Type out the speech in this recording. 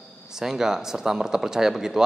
Saya nggak serta-merta percaya begitu.